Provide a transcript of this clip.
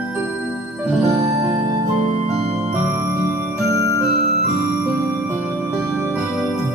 (no speech)